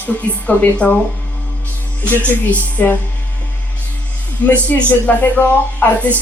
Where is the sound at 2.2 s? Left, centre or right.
Left.